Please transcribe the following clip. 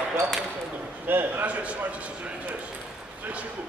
Na razie, trzymajcie się, dzięki, cześć. Cześć, Krzychu.